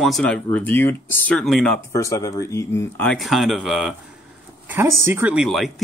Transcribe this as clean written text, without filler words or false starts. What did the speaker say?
Swanson I've reviewed, certainly not the first I've ever eaten. I kind of secretly like